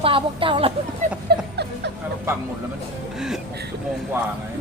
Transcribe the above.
ปลาพวกเจ้าแล้ว ให้มาปักหมุดแล้วมัน6 ชั่วโมงกว่าไง